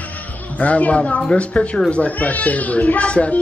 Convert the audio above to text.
And I love this picture is like my favorite, except